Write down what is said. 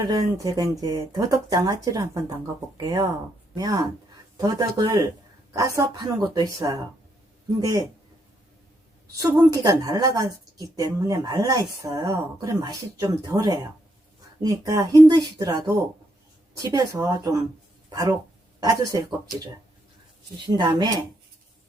오늘은 제가 이제 더덕 장아찌를 한번 담가 볼게요. 그러면 더덕을 까서 파는 것도 있어요. 근데 수분기가 날아가기 때문에 말라 있어요. 그래 맛이 좀 덜해요. 그러니까 힘드시더라도 집에서 좀 바로 까주세요, 껍질을. 주신 다음에.